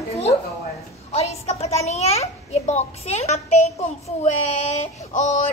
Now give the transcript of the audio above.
और इसका पता नहीं है, ये बॉक्स है, यहाँ पे कुंफू है और।